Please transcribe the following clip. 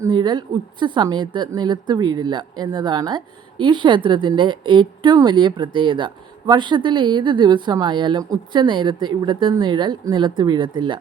നിഴൽ ഉച്ച സമയത്ത് നിലത്ത് വീഴില്ല എന്നതാണ് ഈ ക്ഷേത്രത്തിന്റെ ഏറ്റവും വലിയ പ്രത്യേകത. വർഷത്തിൽ ഏത് ദിവസമായാലും ഉച്ച നേരത്ത് ഇവിടുത്തെ നിഴൽ നിലത്ത് വീഴത്തില്ല.